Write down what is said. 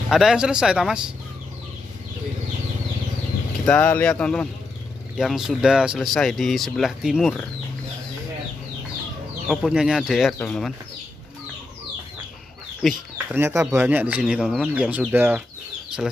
Ada yang selesai, Tamas? Kita lihat teman-teman yang sudah selesai di sebelah timur. Oh, punyanya DR teman-teman. Wih, ternyata banyak di sini teman-teman yang sudah selesai.